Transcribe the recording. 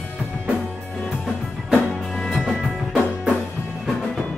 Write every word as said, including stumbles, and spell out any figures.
(no speech)